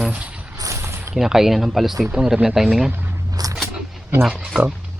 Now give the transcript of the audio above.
Kinakainan ng palos dito. Ang hirap ng timingan. Nako.